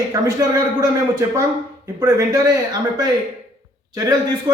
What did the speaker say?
Commissioner గారికి కూడా మేము చెప్పాం. ఇప్పుడు వెంటనే ఆమెపై చర్యలు తీసుకో.